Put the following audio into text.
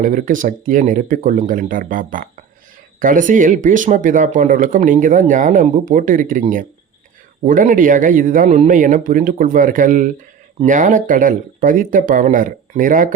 அளவிற்கு சக்தியை நிரப்பிக் கொள்ளுங்கள் என்றார் பாபா. கடைசியில் பீஷ்ம பிதா போன்றவர்களுக்கும் நீங்கள் தான் ஞான அம்பு போட்டு இருக்கிறீங்க. உடனடியாக இதுதான் உண்மை என புரிந்து கொள்வார்கள். ஞானக்கடல் பதித்த பவனர்.